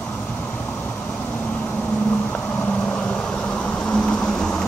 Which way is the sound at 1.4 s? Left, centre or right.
Left.